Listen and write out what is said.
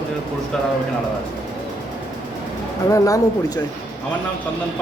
পুরস্কার আরও এখানে আলাদা আছে। আপনার নাম ও পরিচয়? আমার নাম চন্দন।